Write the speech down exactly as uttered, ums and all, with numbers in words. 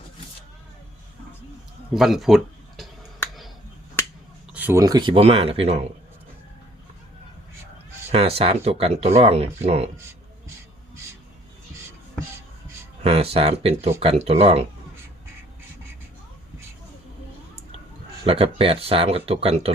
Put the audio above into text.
วันพุธ ศูนย์คือขีบมานะพี่น้อง ห้าสามตัวกันตัวร่องเนี่ยพี่น้อง ห้าสามเป็นตัวกันตัวร่อง แล้วก็แปดสามกับตัวกันตัว